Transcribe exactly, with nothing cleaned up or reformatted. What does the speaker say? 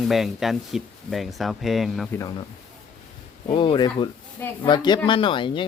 แบ่งจานขิดแบ่งสาวแพงเนาะพี่น้องเนาะ โอ้ได้พูด ว่าเก็บมาหน่อยยัง.